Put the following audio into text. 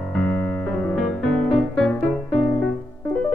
(no speech)